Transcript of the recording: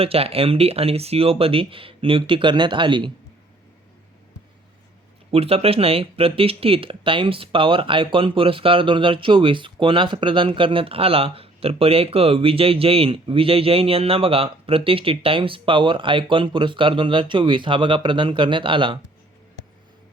च्या MD आणि CEO पदी नियुक्ती करण्यात आली. पुढचा प्रश्न आहे, प्रतिष्ठित times power icon पुरस्कार 2024 कोणास प्रदान करण्यात आला? तर पर्याय क, विजय जैन. विजय जैन यांना बघा प्रतिष्ठित times power icon पुरस्कार 2024 हा बघा प्रदान करण्यात आला.